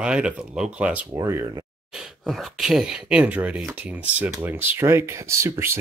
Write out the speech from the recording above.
Pride of the Low-Class Warrior. Okay, Android 18 Sibling Strike, Super.